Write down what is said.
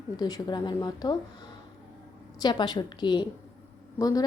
200 গ্রামের মতো চেপা শুটকি। বন্ধুরা,